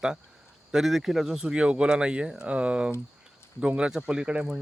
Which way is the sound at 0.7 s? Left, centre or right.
Centre.